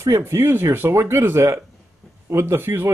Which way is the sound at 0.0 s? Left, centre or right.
Right.